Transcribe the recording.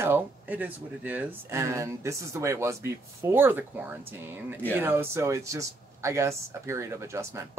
it is what it is, and this is the way it was before the quarantine, you know, so it's just, I guess, a period of adjustment.